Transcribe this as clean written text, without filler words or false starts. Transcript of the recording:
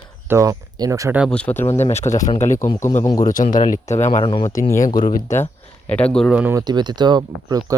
তো এই নকশাটা ভুজপত্রের মধ্যে মেশকো জাফরানকালী, কুমকুম এবং গুরুচন দ্বারা লিখতে হবে আমার অনুমতি নিয়ে। গুরুবিদ্যা, এটা গুরুর অনুমতি ব্যতীত প্রয়োগ।